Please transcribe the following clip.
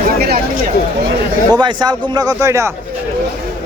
ও ভাই, চাল কুমড়া কত এটা?